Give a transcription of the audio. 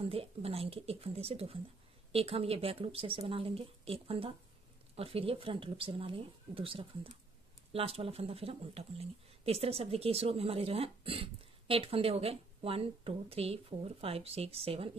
फंदे बनाएंगे, एक फंदे से दो फंदा। एक हम ये बैक लूप से ऐसे बना लेंगे एक फंदा, और फिर ये फ्रंट लूप से बना लेंगे दूसरा फंदा, लास्ट वाला फंदा फिर हम उल्टा बुन लेंगे। तो इस तरह से अब देखिए इस रो में हमारे जो है 8 फंदे हो गए, 1 2 3 4 5 6 7।